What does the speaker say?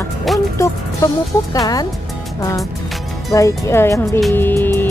Untuk pemupukan baik yang di